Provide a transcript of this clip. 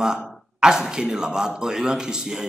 Cashirkeenii labaad oo ciwaankiisu yahay.